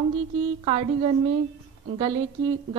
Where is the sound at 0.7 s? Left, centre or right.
Right.